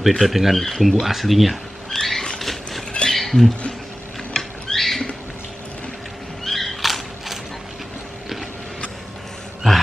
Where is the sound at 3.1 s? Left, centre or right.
Centre.